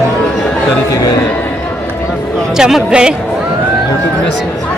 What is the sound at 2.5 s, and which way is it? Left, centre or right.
Speech, centre.